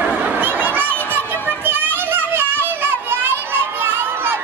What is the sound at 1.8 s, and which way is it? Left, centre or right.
Children playing, right.